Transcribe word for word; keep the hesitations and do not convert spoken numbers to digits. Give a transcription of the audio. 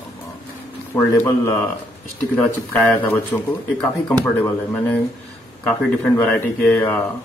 Foldable stick की तरह चिपकाया जाता है बच्चों को। ये काफ़ी कंफर्टेबल है। मैंने काफ़ी डिफरेंट वैरायटी के।